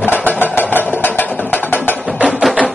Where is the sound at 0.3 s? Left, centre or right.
Left.